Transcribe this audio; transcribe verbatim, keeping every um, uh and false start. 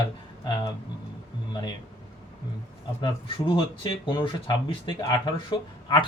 মানে আপনার শুরু হচ্ছে পনেরোশো ছাব্বিশ থেকে আঠারোশো।